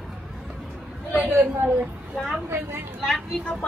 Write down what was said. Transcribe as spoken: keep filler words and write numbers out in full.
เลยเดินมาเลย ร้านไปไหมร้านที่เขา